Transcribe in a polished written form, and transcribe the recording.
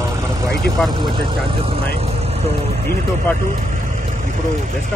మనకు IT park వచ్చే chances ఉన్నాయి. సో దీనితో పాటు ఇప్పుడు వెస్ట్